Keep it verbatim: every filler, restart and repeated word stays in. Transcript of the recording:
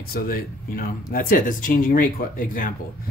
So that, you know, that's it. That's a changing rate example.